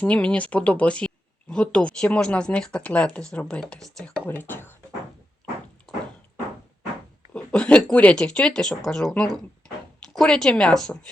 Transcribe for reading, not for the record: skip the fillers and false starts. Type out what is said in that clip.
Мені сподобалось. Готов. Ще можна з них котлети зробити, з цих курячих. Курячих, чуєте, що кажу? Ну, куряче м'ясо.